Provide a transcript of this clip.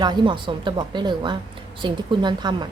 ลาที่เหมาะสมแต่บอกได้เลยว่า สิ่งที่คุณนั้นทำอ่ะ